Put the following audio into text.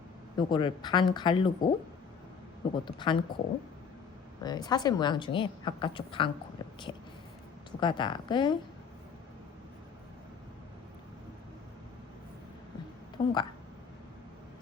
요거를 반 가르고 요것도 반코, 사슬 모양 중에 바깥쪽 반코 이렇게 두 가닥을 통과.